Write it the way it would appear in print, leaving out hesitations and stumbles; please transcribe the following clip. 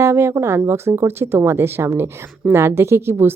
আমি এখন আনবক্সিং করছি তোমাদের সামনে। আর দেখে কি বুঝতে